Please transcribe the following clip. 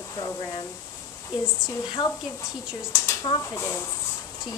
Program is to help give teachers confidence to